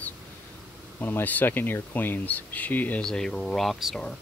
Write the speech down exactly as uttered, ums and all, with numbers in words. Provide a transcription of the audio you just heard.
One of my second year queens. She is a rock star.